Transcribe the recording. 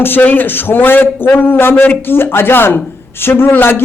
সেই সময়ে কোন নামের কি আজান সেগুলো লাগিয়ে।